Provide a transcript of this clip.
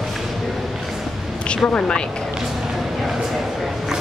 Should brought my mic.